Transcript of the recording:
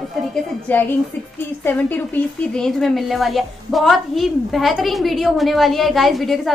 इस तरीके से जैगिंग 60-70 रुपीज की रेंज में मिलने वाली है। बहुत ही बेहतरीन वीडियो होने वाली है गाइस, वीडियो के साथ।